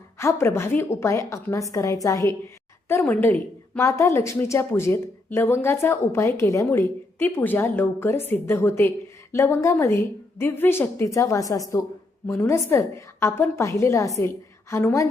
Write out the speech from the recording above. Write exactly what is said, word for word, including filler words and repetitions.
हा प्रभावी उपाय आपणास करायचा आहे. तर मंडळी, माता लक्ष्मीच्या पूजेत लवंगाचा उपाय केल्यामुळे ती पूजा लवकर सिद्ध होते. लवंगामध्ये दिव्य शक्तीचा वास असतो, म्हणूनच तर आपण पाहिलेलं असेल हनुमान.